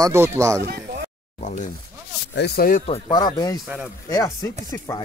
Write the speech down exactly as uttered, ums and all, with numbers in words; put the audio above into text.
Lá do outro lado. Valendo. É isso aí, Tony. Parabéns. Parabéns. É assim que se faz.